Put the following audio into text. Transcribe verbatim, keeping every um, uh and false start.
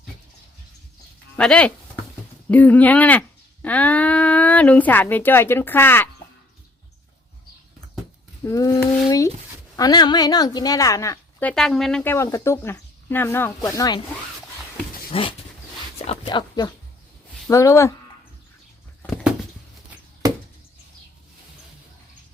มาเด้ย ดึงยังอะนะอ้าดึงสาดไปจ่อยจนขาด อุ้ยเอาน้ำมาให้น้องกินได้ล่ะน่ะเคยตั้งแม่นั่งใกล้วังกระตุบนะน้ำน้องกวดหน่อยนะ เฮ้ย จะออกจะออกอยู่ เบิ่งดูเบิ่ง